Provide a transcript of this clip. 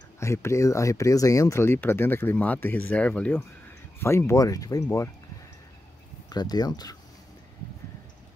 A represa entra ali pra dentro daquele mato e reserva ali, ó. Vai embora, gente, vai embora. Pra dentro.